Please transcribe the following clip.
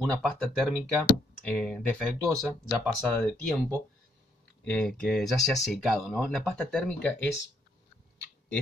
Una pasta térmica defectuosa, ya pasada de tiempo, que ya se ha secado, ¿no? La pasta térmica es